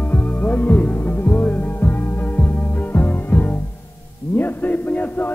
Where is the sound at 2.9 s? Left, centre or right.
Left.